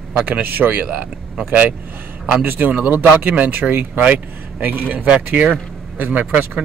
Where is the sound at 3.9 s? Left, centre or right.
Right.